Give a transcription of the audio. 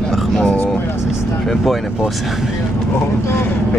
אנחנו יושבים פה, הנה פה.